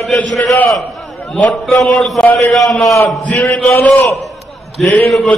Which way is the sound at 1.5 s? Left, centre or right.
Centre.